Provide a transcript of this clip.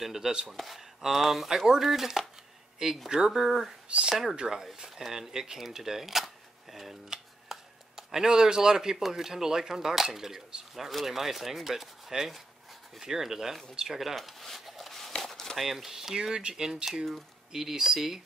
Into this one. I ordered a Gerber Centerdrive, and it came today. And I know there's a lot of people who tend to like unboxing videos. Not really my thing, but hey, if you're into that, let's check it out. I am huge into EDC.